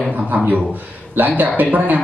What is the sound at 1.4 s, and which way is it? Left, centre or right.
Speech, right.